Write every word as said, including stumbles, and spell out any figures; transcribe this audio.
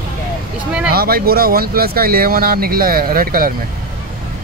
इसमें ना। हाँ भाई, बोरा वन प्लस का इलेवन are निकला है रेड कलर में।